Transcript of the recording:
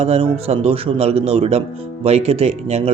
സമാധാനവും സന്തോഷവും നൽകുന്ന ഒരിടം വൈക്കത്തെ ഞങ്ങൾ.